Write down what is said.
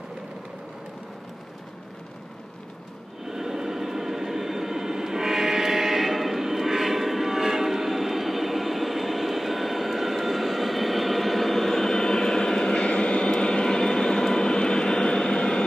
(no speech)